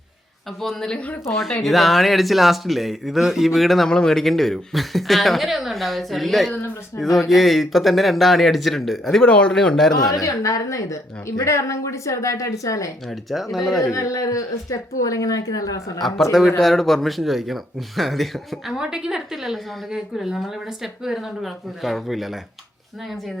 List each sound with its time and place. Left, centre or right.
0.6 s speech: centre
1.3 s a woman's voice: centre
3.8 s a woman's voice: centre
9.9 s a woman's voice: left
13.1 s a woman's voice: centre
13.9 s speech: left
16.6 s a woman's voice: centre
18.8 s a woman's voice: centre